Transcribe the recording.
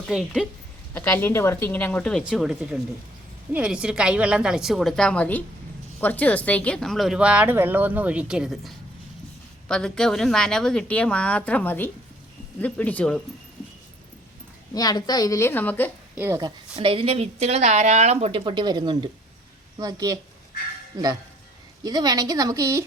ഒക്കെ ഇട്ട് ആ കല്ലിന്റെ പുറത്ത് ഇങ്ങനെ അങ്ങോട്ട് വെച്ച് കൊടുത്തിട്ടുണ്ട്. ഇനി ഒരിച്ചിരി കൈവെള്ളം തളിച്ച് കൊടുത്താൽ മതി. കുറച്ച് ദിവസത്തേക്ക് നമ്മൾ ഒരുപാട് വെള്ളമൊന്നും ഒഴിക്കരുത്. പതുക്കെ ഒരു നനവ് കിട്ടിയാൽ മാത്രം മതി, ഇത് പിടിച്ചോളും. ഇനി അടുത്ത ഇതിൽ നമുക്ക് ഇത് വെക്കാം. കണ്ടോ, ഇതിന്റെ വിത്തുകൾ ധാരാളം പൊട്ടി പൊട്ടി വരുന്നുണ്ട്. നോക്കിയേ, ഉണ്ടോ? ഇത് വേണമെങ്കിൽ നമുക്ക് ഈ